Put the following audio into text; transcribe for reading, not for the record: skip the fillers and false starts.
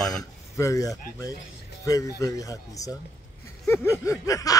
Moment. Very happy, mate. Very, very happy, son.